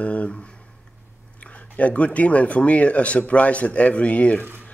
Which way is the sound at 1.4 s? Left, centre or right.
Left.